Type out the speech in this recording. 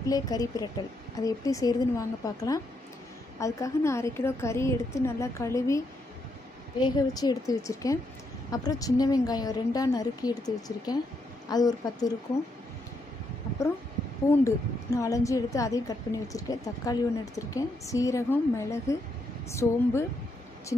கறி பிரட்டல் அதை எப்படி செய்கிறதுன்னு வாங்க பார்க்கலாம். அதுக்காக நான் 1/2 கிலோ கறி எடுத்து நல்லா கழுவி வேக வச்சு எடுத்து வச்சுருக்கேன். அப்புறம் சின்ன வெங்காயம் 2ஆக நறுக்கி எடுத்து வச்சுருக்கேன், அது ஒரு 10 இருக்கும். அப்புறம் பூண்டு 4-5 எடுத்து அதையும் கட் பண்ணி வச்சுருக்கேன். தக்காளி ஒன்று எடுத்திருக்கேன். சீரகம், மிளகு, சோம்பு, சின்ன